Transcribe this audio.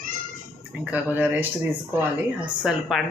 ఇంకా కొంచెం రెస్ట్ తీసుకోవాలి. అస్సలు.